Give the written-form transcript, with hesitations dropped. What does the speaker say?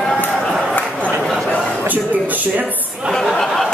Chicken shits.